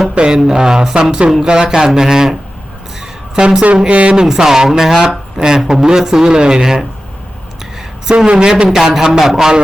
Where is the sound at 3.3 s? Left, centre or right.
Right.